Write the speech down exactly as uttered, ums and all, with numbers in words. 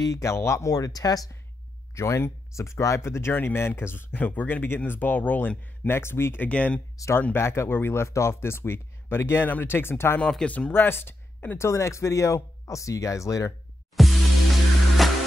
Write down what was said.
Got a lot more to test. Join, subscribe for the journey, man, 'cause we're gonna be getting this ball rolling next week again, starting back up where we left off this week. But again, I'm gonna take some time off, get some rest, and until the next video, I'll see you guys later.